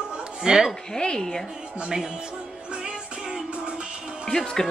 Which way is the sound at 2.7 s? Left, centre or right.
Right.